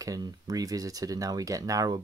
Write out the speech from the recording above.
and revisited, and now we get narrower.